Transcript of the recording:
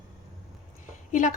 ఇలా.